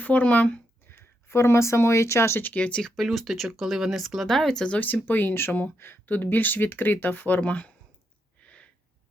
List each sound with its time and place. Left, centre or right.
0.0 s speech: centre
2.4 s speech: centre
2.9 s speech: centre; by 7.7 s left
8.4 s a sound: centre